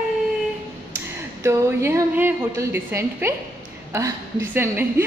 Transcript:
तो ये हम हैं होटल डिसेंट पे, डिसेंट नहीं।